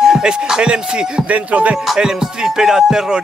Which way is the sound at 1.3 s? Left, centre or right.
Right.